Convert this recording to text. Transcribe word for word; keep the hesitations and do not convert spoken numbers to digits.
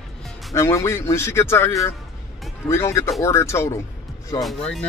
And when we when she gets out here, we're gonna get the order total. So right now.